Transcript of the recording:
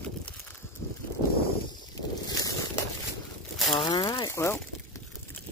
Alright, well,